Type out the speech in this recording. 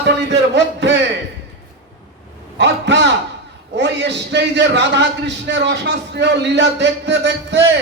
সনাতনীদের মধ্যে, অর্থাৎ ওই স্টেজে রাধা কৃষ্ণের অশাস্ত্রীয় লীলা দেখতে দেখতে।